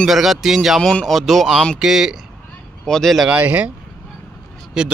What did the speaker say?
बरगद, 3 जामुन और 2 आम के पौधे लगाए हैं। ये।